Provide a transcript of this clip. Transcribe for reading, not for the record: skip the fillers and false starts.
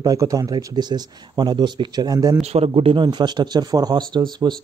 Toycathon, right? So this is one of those picture. And then for a good, you know, infrastructure for hostels, for